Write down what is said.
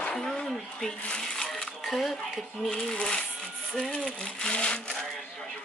Gonna be cook me.